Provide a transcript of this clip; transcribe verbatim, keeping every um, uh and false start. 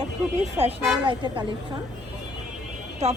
খুবই ফ্যাশনেবল একটা collection. Top.